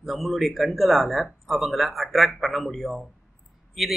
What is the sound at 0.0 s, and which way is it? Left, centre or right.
Speech, centre.